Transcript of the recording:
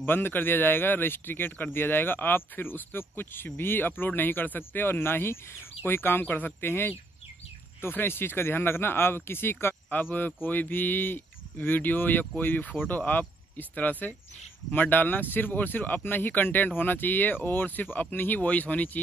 बंद कर दिया जाएगा, रेस्ट्रिकेट कर दिया जाएगा। आप फिर उस पर कुछ भी अपलोड नहीं कर सकते और ना ही कोई काम कर सकते हैं। तो फ्रेंड्स इस चीज़ का ध्यान रखना, आप किसी का आप कोई भी वीडियो या कोई भी फ़ोटो आप इस तरह से मत डालना। सिर्फ और सिर्फ अपना ही कंटेंट होना चाहिए और सिर्फ अपनी ही वॉइस होनी चाहिए।